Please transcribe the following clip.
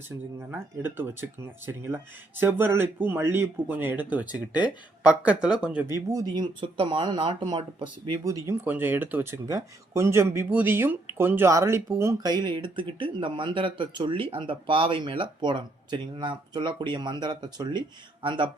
செஞ்சுங்கன்னா எடுத்து வச்சுக்கோங்க. சரிங்களா? செவ்வரளிப்பூ மல்லிகைப்பூ கொஞ்சம் எடுத்து வச்சுக்கிட்டு பக்கத்தில் கொஞ்சம் விபூதியும் சுத்தமான நாட்டு மாட்டு விபூதியும் கொஞ்சம் எடுத்து வச்சுக்கோங்க. கொஞ்சம் விபூதியும் கொஞ்சம் அரளிப்பூவும் கையில் எடுத்துக்கிட்டு இந்த மந்திரத்தை சொல்லி அந்த பாவை மேலே போடணும். சரிங்களா? நான் சொல்லக்கூடிய மந்திரத்தை சொல்லி அந்த